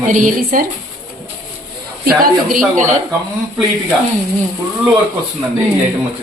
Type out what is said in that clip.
Really sir, peacock green colour. Complete గా full work వస్తుందండి ఈ ఐటమ్.